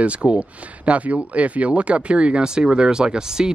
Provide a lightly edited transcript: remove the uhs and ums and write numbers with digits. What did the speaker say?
Is cool. Now, if you look up here, you're going to see where there's like a C.